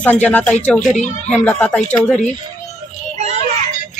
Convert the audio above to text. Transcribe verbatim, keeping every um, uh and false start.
संजनाताई Chaudhary, हेमलताताई Chaudhary.